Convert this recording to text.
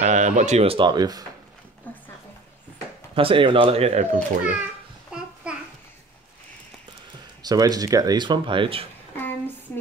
What do you want to start with? I'll start with this. Pass it here and I'll let it get open for you. So where did you get these from, Paige?